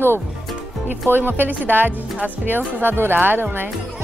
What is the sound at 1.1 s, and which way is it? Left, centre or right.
Speech, right.